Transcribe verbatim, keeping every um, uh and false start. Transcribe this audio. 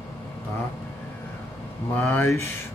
tá? Mas